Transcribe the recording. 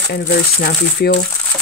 and a very snappy feel.